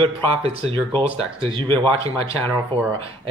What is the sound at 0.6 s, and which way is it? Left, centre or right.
Speech, centre.